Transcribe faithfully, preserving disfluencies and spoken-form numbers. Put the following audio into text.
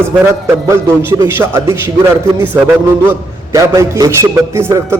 दिवसभरात तब्बल दोनशे पेक्षा अधिक शिबिरार्थींनी सहभाग नोंदवत त्यापैकी एकशे बत्तीस रक्त.